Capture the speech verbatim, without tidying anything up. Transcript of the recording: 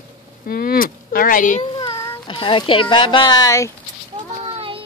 Mm, all righty. Okay, bye-bye. Bye-bye.